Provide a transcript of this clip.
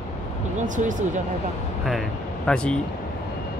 伊讲初一十五才开放。嘿，但是。